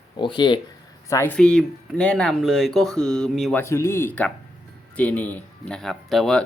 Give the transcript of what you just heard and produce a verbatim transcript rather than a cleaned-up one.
โอเค สายฟรีแนะนำเลยก็คือมีวาคิลี่กับ เจเนนะครับ แต่ว่า